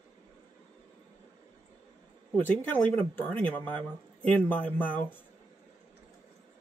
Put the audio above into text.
Ooh, it's even kind of leaving a burning in my mouth.